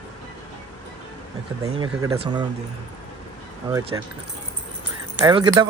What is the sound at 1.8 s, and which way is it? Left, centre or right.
Speech, centre.